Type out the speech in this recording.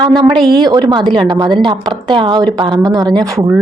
നമ്മുടെ ഈ ഒരു മതിലുണ്ട്, മതിലിന്റെ അപ്പുറത്തെ ആ ഒരു പറമ്പെന്ന് പറഞ്ഞാൽ ഫുൾ.